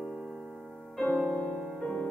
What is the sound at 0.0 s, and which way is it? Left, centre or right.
Keyboard, centre.